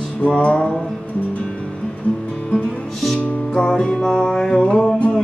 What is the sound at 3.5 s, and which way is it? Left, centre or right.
Music, centre.